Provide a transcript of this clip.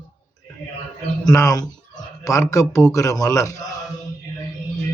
நாம் பார்க்க போகிற மலர்.